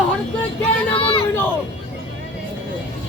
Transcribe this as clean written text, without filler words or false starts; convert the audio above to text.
হঠাৎ করে কেন এমন হইল?